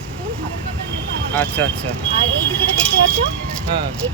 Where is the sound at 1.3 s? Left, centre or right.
Centre.